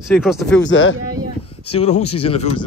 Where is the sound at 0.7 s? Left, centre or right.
Left.